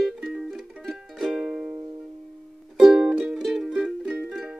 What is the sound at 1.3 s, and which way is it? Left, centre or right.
Music, centre.